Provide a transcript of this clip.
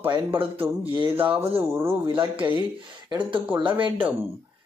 பயன்படுத்தும் ஏதாவது ஒரு விளக்கை எடுத்துக்கொள்ள வேண்டும்.